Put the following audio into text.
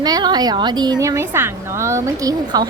ไม่อร่อยหรอดีเนี่ยไม่สั่งเนาะเมื่อกี้คือเขา